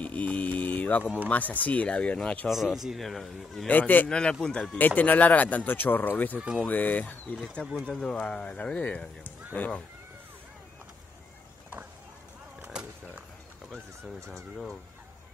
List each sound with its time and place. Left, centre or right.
0.0 s mantra: left
1.3 s speech: left
2.4 s speech: centre
3.6 s speech: left
4.1 s speech: centre
4.7 s speech: left
7.3 s speech: centre
12.6 s a sound: centre